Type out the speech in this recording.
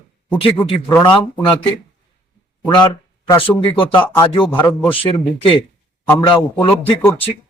কোটি কোটি প্রণাম ওনাকে। ওনার প্রাসঙ্গিকতা আজও ভারতবর্ষের বুকে আমরা উপলব্ধি করছি।